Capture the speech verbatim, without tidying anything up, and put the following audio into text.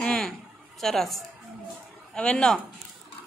હમ સરસ. હવે ન.